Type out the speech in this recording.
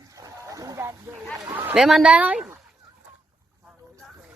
Di man danoy.